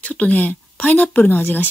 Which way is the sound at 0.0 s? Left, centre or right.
Left.